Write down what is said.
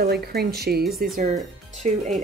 Cream cheese. These are 2 8